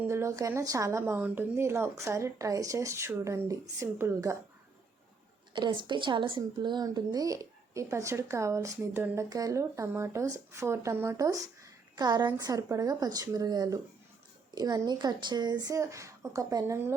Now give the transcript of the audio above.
ఎందులోకైనా చాలా బాగుంటుంది. ఇలా ఒకసారి ట్రై చేసి చూడండి. సింపుల్గా రెసిపీ చాలా సింపుల్గా ఉంటుంది. ఈ పచ్చడికి కావాల్సిన దొండకాయలు, టమాటోస్, 4 టమాటోస్, కారానికి సరిపడగా పచ్చిమిరకాయలు, ఇవన్నీ కట్ చేసి ఒక పెనంలో.